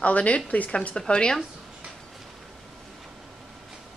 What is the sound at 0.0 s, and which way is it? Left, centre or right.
A woman's voice, left.